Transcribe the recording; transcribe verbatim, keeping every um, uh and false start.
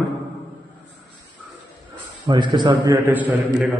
और इसके साथ भी अटैच टॉयलेट मिलेगा।